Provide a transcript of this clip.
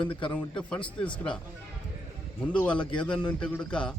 ఇబ్బందికరం ఉంటే ఫండ్స్ తీసుకురా. ముందు వాళ్ళకి ఏదన్నా ఉంటే కూడా.